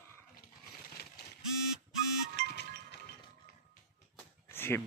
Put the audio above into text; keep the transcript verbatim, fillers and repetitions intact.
Sip.